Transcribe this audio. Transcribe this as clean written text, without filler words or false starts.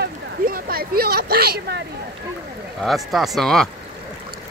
Filma, pai, filma, pai. A situação, ó.